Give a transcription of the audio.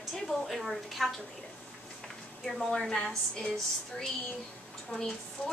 Table in order to calculate it. Your molar mass is 324.